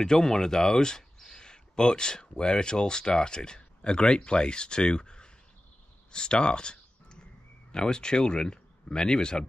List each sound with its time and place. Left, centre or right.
0.0 s speech: centre